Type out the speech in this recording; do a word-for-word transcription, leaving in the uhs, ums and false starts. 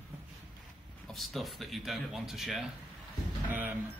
of stuff that you don't Yep. want to share. Um,